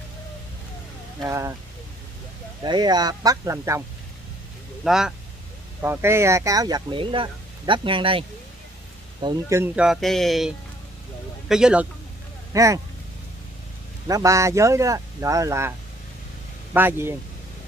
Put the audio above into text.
Để bắt làm chồng đó. Còn cái áo giặt miễn đó đắp ngang đây tượng trưng cho cái giới luật ha. Nó ba giới đó gọi là ba viền.